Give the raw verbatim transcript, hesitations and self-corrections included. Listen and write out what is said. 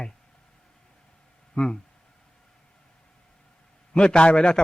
อืม เมื่อตายไปแล้ว